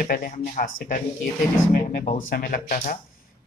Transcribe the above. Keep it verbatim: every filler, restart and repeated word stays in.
पहले हमने हाथ से टर्न किए थे, जिसमें हमें बहुत समय लगता था।